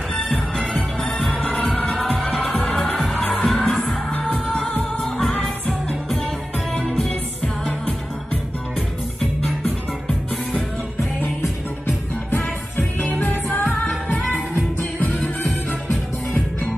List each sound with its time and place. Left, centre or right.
0.1 s music: left
1.6 s music: left
2.7 s music: centre
4.5 s music: left
5.0 s music: centre
7.1 s music: left
12.3 s music: left